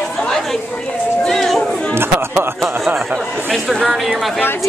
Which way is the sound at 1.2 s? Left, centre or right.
Centre.